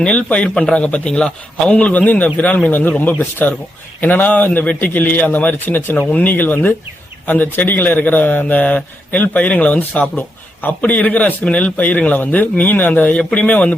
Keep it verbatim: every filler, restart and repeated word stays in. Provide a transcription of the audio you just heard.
நெல் பயிர் பண்றாங்க பாத்தீங்களா, அவங்களுக்கு வந்து இந்த விரால் மீன் வந்து ரொம்ப பெஸ்டா இருக்கும். என்னன்னா இந்த வெட்டுக்கிளி அந்த மாதிரி சின்ன சின்ன உண்ணிகள் வந்து அந்த செடிகளை இருக்கிற அந்த நெல் பயிருங்களை வந்து சாப்பிடும். அப்படி இருக்கிற நெல் பயிருங்களை வந்து மீன் அந்த எப்படியுமே வந்து.